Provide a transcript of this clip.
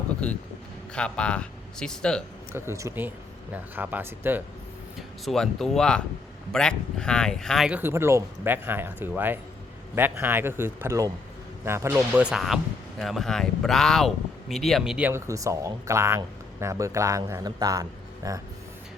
ก็คือ capacitor ก็คือชุดนี้นะ capacitor ส่วนตัว black high high ก็คือพัดลม black high อ่ะถือไว้ black high ก็คือพัดลมนะพัดลมเบอร์3นะมา high brown medium medium ก็คือ 2 กลางนะเบอร์กลางนะน้ำตาลนะ